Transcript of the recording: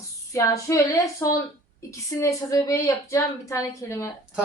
Yani şöyle son ikisini Şazo Bey'e yapacağım, bir tane kelime.